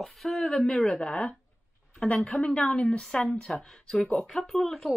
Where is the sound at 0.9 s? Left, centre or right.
Left.